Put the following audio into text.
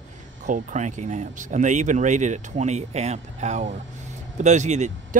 cold cranking amps. And they even rate it at 20 amp hour. For those of you that